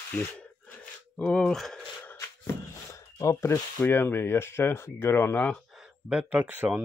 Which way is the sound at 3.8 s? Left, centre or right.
Left.